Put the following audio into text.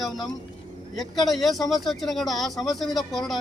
ఉన్నాం. ఎక్కడ ఏ సమస్య వచ్చినా కూడా ఆ సమస్య మీద పోరాడాలి.